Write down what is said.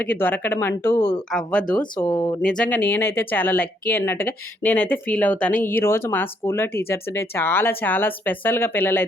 దొరకడం అంటూ అవ్వదు. సో నిజంగా నేనైతే చాలా లక్కీ అన్నట్టుగా నేనైతే ఫీల్ అవుతాను. ఈ రోజు మా స్కూల్లో టీచర్స్ డే చాలా చాలా స్పెషల్గా పిల్లలు.